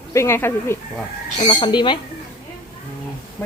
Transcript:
เป็นไงคะพี่ ว่า ละครดีไหม